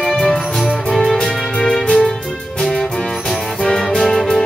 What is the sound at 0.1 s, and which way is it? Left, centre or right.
Music, centre.